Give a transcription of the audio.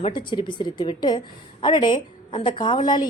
அமட்டுச் சிரிப்பு சிரித்துவிட்டு, அடடே, அந்த காவலாளி.